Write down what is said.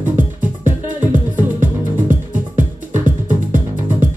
Dakari musolu.